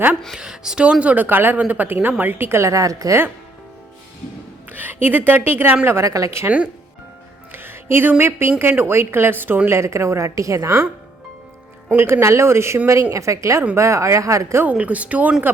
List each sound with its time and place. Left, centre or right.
0.3 s a woman's voice: centre; by 3.2 s right
4.7 s a woman's voice: right
6.1 s a woman's voice: right
7.5 s music: right
8.2 s speech: right
9.6 s a woman's voice: right
11.9 s a woman's voice: right
14.6 s a woman's voice: right